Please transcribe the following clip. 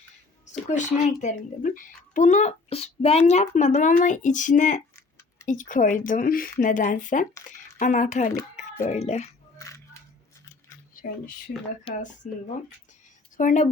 Squish'ime eklerim dedim. Bunu ben yapmadım ama içine koydum nedense. Anahtarlık böyle. Şöyle şurada kalsın bu. Sonra.